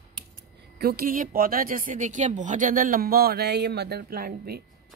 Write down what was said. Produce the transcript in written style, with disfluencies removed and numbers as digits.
क्योंकि ये पौधा जैसे देखिए बहुत ज़्यादा लंबा हो रहा है, ये मदर प्लांट भी।